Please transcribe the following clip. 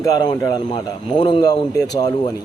అంటాడు అనమాట, మౌనంగా ఉంటే చాలు అని.